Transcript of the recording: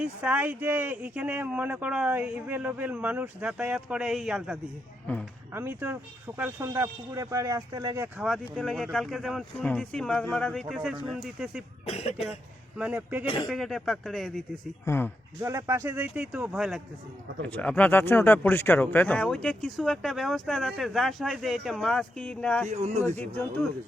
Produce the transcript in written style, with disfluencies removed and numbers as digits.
চাই যে এখানে মনে করো এভেলেবেল মানুষ যাতায়াত করে এই আলতা দিয়ে। আমি তো সকাল সন্ধ্যা পুকুরে পাড়ে আসতে লাগে, খাওয়া দিতে লাগে। কালকে যেমন চুন দিছি, মাছ মারা যাইতেছে, চুন দিতেছি, সেটা মানে প্যাকেটে প্যাকেটে পাকড়ে দিতেছি। জলে পাশে যাইতেই তো ভয় লাগতেছে। আচ্ছা, আপনারা চাচ্ছেন ওটা পরিষ্কার হোক, তাই তো? হ্যাঁ, ওইটা কিছু একটা ব্যবস্থা যাতে যাস হয় যে এটা মাছ কি না কোনো জীবজন্তু।